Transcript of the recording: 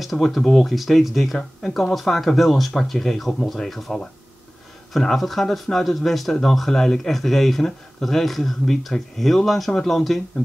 Wordt de bewolking steeds dikker en kan wat vaker wel een spatje regen of motregen vallen. Vanavond gaat het vanuit het westen dan geleidelijk echt regenen. Dat regengebied trekt heel langzaam het land in.